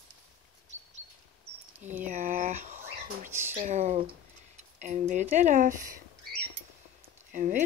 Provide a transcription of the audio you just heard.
Ja, goed zo. En weer eraf. En weer.